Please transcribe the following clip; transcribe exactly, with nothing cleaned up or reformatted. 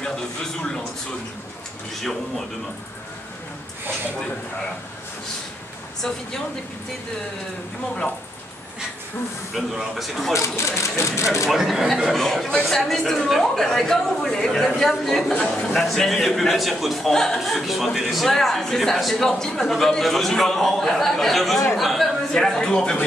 Maire de Vesoul en Haute-Saône. Nous irons demain. Enchanté. Voilà. Sophie Dion, députée de, du Mont-Blanc. Là, nous allons passer trois jours. Trois jours. Je vois que ça amuse tout le monde, mais quand vous voulez, vous êtes bienvenus. C'est une des plus belles circos de France pour ceux qui sont intéressés. Voilà, c'est ça, c'est gentil maintenant. Bah, après Vesoul, hein. Après Vesoul, quand même. Surtout en février.